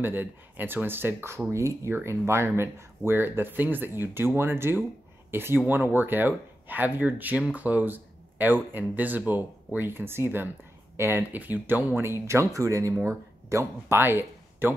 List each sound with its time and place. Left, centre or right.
0.0 s speech: right